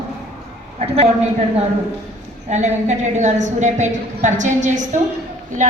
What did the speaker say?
అటు కోఆర్డినేటర్ గారు రాళ్ళ వెంకటరెడ్డి గారు సూర్యాపేట పరిచయం చేస్తూ ఇలా.